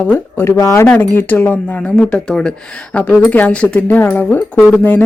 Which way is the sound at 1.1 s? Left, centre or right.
Left.